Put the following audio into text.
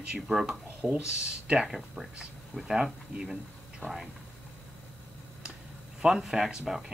She broke a whole stack of bricks without even trying. Fun facts about